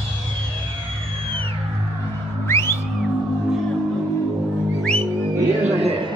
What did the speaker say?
Years ahead.